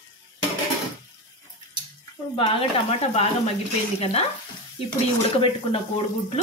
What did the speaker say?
ఇప్పుడు బాగా టమాటా బాగా మగ్గిపోయింది కదా. ఇప్పుడు ఈ ఉడకబెట్టుకున్న కోడిగుడ్లు.